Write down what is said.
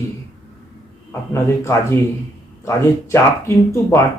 আপনাদের কাজের চাপ কিন্তু।